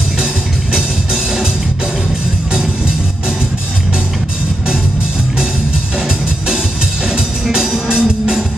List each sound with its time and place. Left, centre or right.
0.7 s music: centre
7.1 s music: centre